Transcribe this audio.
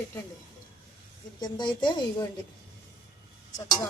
పెట్టండి. దీని కింద అయితే ఇగోండి చక్కగా.